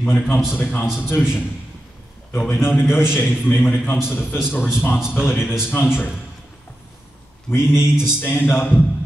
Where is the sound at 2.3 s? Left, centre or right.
Left.